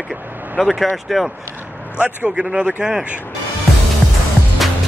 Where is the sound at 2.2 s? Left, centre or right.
Right.